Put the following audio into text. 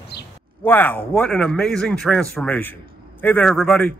Wow, what an amazing transformation. Hey there, everybody.